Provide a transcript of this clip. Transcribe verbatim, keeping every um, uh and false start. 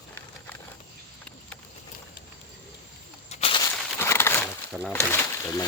ลักษณะเป็นใบไม้